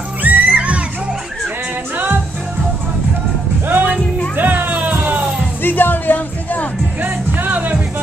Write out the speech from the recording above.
And up. And down. Sit down, Liam, sit down. Good job, everybody.